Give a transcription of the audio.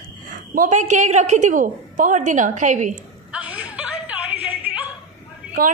ମୋ ପାଇଁ କେକ୍ ରଖିଥିବୁ, ପହରଦିନ ଖାଇବି। ଟଳି ଯାଇଥିବ। କ'ଣ?